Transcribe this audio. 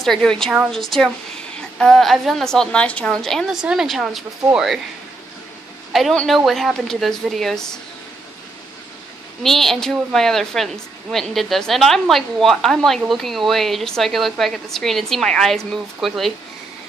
Start doing challenges too. I've done the salt and ice challenge and the cinnamon challenge before. I don't know what happened to those videos. Me and two of my other friends went and did those, and I'm like looking away just so I could look back at the screen and see my eyes move quickly.